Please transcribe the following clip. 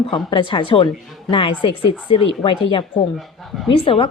ของประชาชน นายเสกสิทธิ์สิริไวยทยพงศ์วิศว